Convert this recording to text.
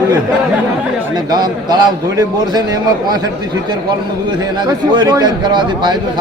અને ગામ તળાવ જોડે બોર છે ને એમાં 65થી 70 કોલમ જુએ છે, એનાથી કોઈ રિચાર્જ કરવાથી ફાયદો.